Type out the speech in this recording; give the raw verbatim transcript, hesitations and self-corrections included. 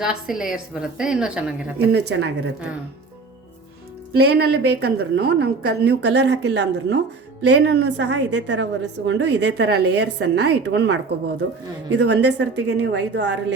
ಜಾಸ್ತಿ ಲೇಯರ್ಸ್ ಬರುತ್ತೆ, ಇನ್ನೂ ಚೆನ್ನಾಗಿರುತ್ತೆ. ಇನ್ನೂ ಚೆನ್ನಾಗಿರುತ್ತೆ. ಹಾಂ ಪ್ಲೇನಲ್ಲಿ ಬೇಕಂದ್ರೂ ನಮ್ಗೆ ಕಲ್ ನೀವು ಕಲರ್ ಹಾಕಿಲ್ಲ ಅಂದ್ರೂ ಪ್ಲೇನನ್ನು ಸಹ ಇದೇ ಥರ ಒರೆಸ್ಕೊಂಡು ಇದೇ ಥರ ಲೇಯರ್ಸನ್ನು ಇಟ್ಕೊಂಡು ಮಾಡ್ಕೋಬೋದು. ಇದು ಒಂದೇ ಸರ್ತಿಗೆ ನೀವು ಐದು ಆರು.